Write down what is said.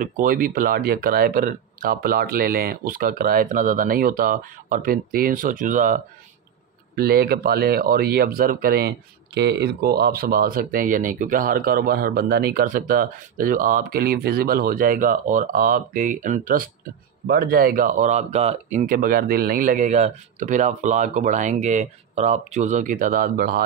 कोई भी प्लाट या किराए पर आप प्लाट ले लें, उसका किराया इतना ज़्यादा नहीं होता। और फिर 300 चूज़ा ले के पालें और ये ऑब्ज़र्व करें कि इनको आप संभाल सकते हैं या नहीं, क्योंकि हर कारोबार हर बंदा नहीं कर सकता। तो जो आपके लिए फिजिबल हो जाएगा और आपके इंटरेस्ट बढ़ जाएगा और आपका इनके बगैर दिल नहीं लगेगा, तो फिर आप फ्लाक को बढ़ाएंगे और आप चूज़ों की तादाद बढ़ा।